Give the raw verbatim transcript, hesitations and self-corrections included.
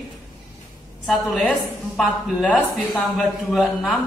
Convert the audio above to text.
Saya tulis empat belas ditambah dua puluh enam.